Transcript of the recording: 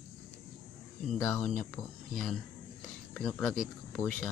Yung dahon niya po. Yan. Pinopagate ko po siya.